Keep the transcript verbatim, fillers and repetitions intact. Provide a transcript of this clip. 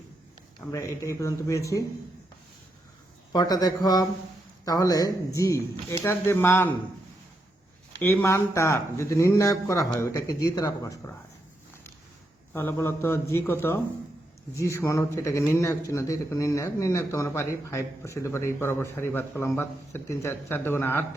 আমরা এটা এই পর্যন্ত পেয়েছি। পরটা দেখো, তাহলে জি এটার যে মান, এই মানটা যদি নির্ণায়ক করা হয়, ওইটাকে জি দ্বারা প্রকাশ করা হয়। তাহলে বলতো জি কত? জি সমান হচ্ছে, এটাকে নির্ণায়ক চিহ্ন দিই, এটাকে নির্ণায়ক। নির্ণায়ক তো আমরা পারি, ফাইভ বসাতে পারি, বরাবর সারি বাদ কলাম বাদ, তিন চার, চার দুগুণে আট।